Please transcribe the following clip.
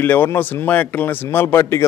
వీళ్ళు ఎవరినో సినిమా యాక్టర్లని సినిమాల పార్టీకి.